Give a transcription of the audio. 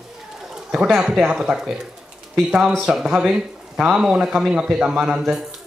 එතකොට අපිට යහපතක් වෙන්නේ. ඉතාම ශ්‍රද්ධාවෙන්, ඉතාම ඕනකමින් අපේ ධම්මානන්ද.